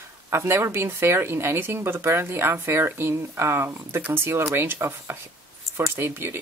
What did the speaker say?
I've never been fair in anything, but apparently I'm fair in the concealer range of First Aid Beauty.